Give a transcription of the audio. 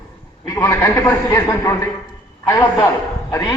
మీకు మన కంటి పరీక్ష చేసాం చూడండి, కళ్ళద్దాలు, అది.